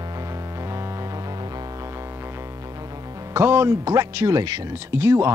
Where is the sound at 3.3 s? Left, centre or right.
Right.